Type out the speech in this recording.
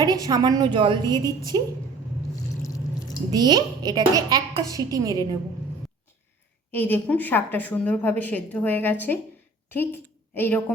এবারে সামান্য জল দিয়ে দিচ্ছি, দিয়ে এটাকে একটা সিটি মেরে নেব। এই দেখুন শাকটা সুন্দরভাবে সেদ্ধ হয়ে গেছে। ঠিক এইরকম।